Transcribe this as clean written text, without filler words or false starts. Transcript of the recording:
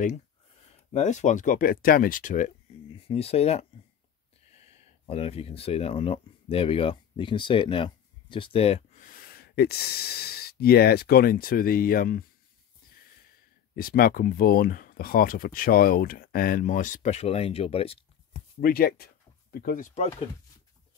Now this one's got a bit of damage to it. Can you see that? I don't know if you can see that or not. There we go. You can see it now. Just there. It's, yeah, it's gone into the, it's Malcolm Vaughan, The Heart of a Child, and My Special Angel, but it's reject because it's broken.